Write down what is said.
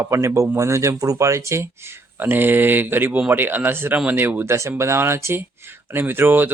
આપણને બહુ મનોરંજન પૂરું પાડે છે અને ગરીબો માટે અનાથાશ્રમ અને વૃદ્ધાશ્રમ બનાવવાના છે. અને મિત્રો.